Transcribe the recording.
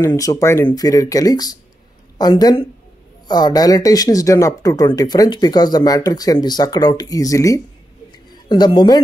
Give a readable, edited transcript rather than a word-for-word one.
In supine inferior calyx, and then dilatation is done up to 20 French because the matrix can be sucked out easily. And the moment